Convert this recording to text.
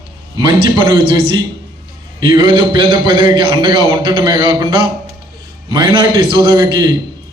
మంచి పనులు చూసి ఈరోజు పేద ప్రజలకి అండగా ఉండటమే కాకుండా మైనార్టీ సోదరులకి.